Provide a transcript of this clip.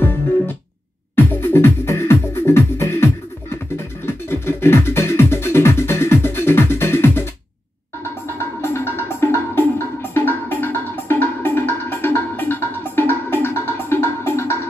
(no speech)